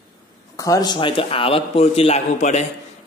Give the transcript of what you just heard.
ખર્ચ હોય તો આવક પ્રવૃત્તિ લાગુ પડે.